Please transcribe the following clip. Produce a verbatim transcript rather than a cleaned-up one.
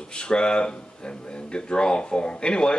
Subscribe and, and get drawn for them. Anyway.